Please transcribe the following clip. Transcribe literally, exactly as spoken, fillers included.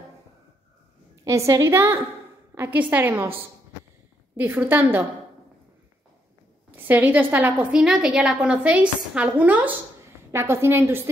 Enseguida aquí estaremos disfrutando. Seguido está la cocina, que ya la conocéis algunos, la cocina industrial.